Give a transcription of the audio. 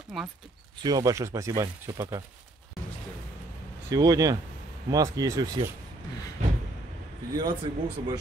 Маски. Все, большое спасибо, Ань. Все, пока. Сегодня маски есть у всех. Федерации бокса большое.